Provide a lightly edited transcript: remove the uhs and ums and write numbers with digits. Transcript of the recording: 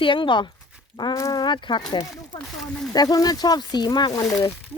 สียงบ่ปาดคักแต่ ดูคอนโซลมัน แต่คุณแม่ชอบสีมากมันเลย